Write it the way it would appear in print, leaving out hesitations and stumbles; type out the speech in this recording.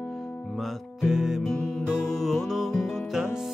摩天楼の黄